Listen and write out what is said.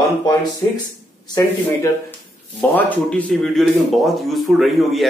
1.6 centimetre. बहुत छोटी सी video लेकिन बहुत यूजफुल रही होगी।